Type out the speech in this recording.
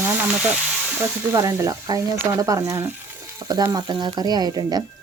നമുക്ക് റെസിപ്പി പറയണ്ടല്ലോ, കഴിഞ്ഞ ദിവസം കൂടെ പറഞ്ഞതാണ്. അപ്പോൾ ഇതാ മത്തങ്ങ കറി ആയിട്ടുണ്ട്.